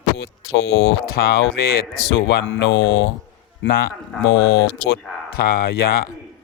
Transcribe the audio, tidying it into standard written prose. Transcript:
พุทโธท้าวเวสสุวัณโณ นะโมพุทธายะ